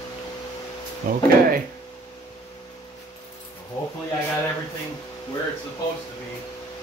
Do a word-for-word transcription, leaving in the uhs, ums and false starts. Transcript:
Okay. Well, hopefully I got everything where it's supposed to be.